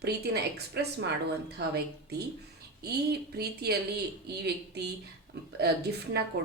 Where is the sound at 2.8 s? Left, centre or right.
Right.